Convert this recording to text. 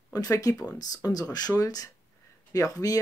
Und vergib uns unsere Schuld, wie auch wir